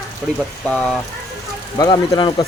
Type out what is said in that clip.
कढीपत्ता. बघा मित्रांनो. कसं.